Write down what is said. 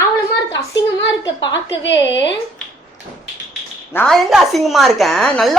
கேவலமா இருக்கு, அசிங்கமா இருக்கு பார்க்கவே. நான் எங்க அசிங்கமா இருக்கேன்? நல்லா.